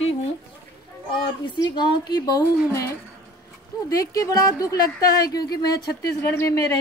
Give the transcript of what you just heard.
हूँ और इसी गांव की बहू हूँ मैं, तो देख के बड़ा दुख लगता है क्योंकि मैं छत्तीसगढ़ में मैं।